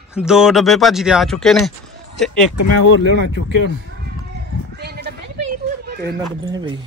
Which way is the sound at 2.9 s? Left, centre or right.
Left.